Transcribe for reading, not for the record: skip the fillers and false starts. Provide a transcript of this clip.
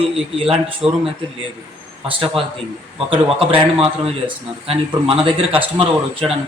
ఇలాంటి షోరూమ్ అయితే లేదు. First of all thing, ఒక బ్రాండ్ మాత్రమే చేస్తున్నారు. కానీ ఇప్పుడు మన దగ్గర కస్టమర్ ఒకడు వచ్చాడు.